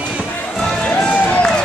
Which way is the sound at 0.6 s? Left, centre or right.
Centre.